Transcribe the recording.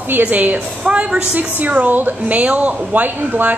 He is a 5 or 6 year old male white and black